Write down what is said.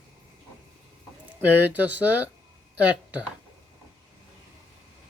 এই হচ্ছে একটা।